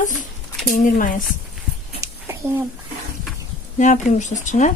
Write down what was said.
Peynir mayası. Peynir. Ne yapıyormuşuz Çınar?